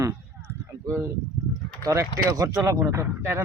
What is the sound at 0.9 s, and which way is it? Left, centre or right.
Speech, right.